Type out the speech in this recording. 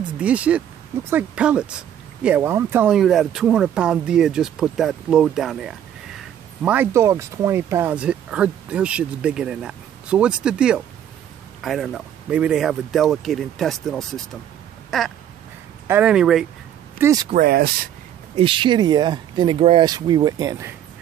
Deer shit? Looks like pellets. Yeah, well, I'm telling you that a 200-pound deer just put that load down there. My dog's 20 pounds. Her shit's bigger than that. So what's the deal? I don't know. Maybe they have a delicate intestinal system. At any rate, this grass is shittier than the grass we were in.